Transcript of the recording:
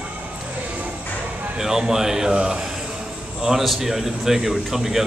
In all my honesty, I didn't think it would come together.